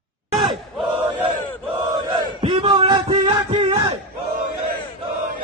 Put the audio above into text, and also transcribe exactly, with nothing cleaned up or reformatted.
ဒီမိုကရေစီရရှိရေး။